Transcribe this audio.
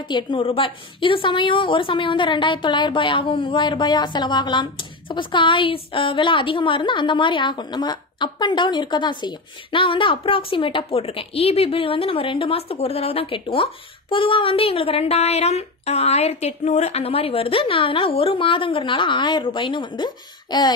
800 ரூபாய். இது சமயம் ஒரு சமயம் வந்து 2900 ரூபாய் ஆகும், 3000 ரூபாயா செலவாகலாம். சப்போஸ் காய் விலை அதிகமாக இருந்தால் அந்த மாதிரி ஆகும். நம்ம up and down இருக்க தான் செய்யும். நான் வந்து அப்ராக்சிமேட்டாக போட்டிருக்கேன். இபி பில் வந்து நம்ம 2 மாதத்துக்கு ஒரு தடவை தான் கட்டுவோம். பொதுவாக வந்து எங்களுக்கு 2000, 1800 அந்த மாதிரி வருது. நான் அதனால் ஒரு மாதங்கிறனால 1000 ரூபாய்னு வந்து.